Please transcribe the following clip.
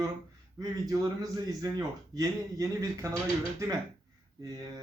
Ve videolarımız da izleniyor. Yeni yeni bir kanala göre, değil mi?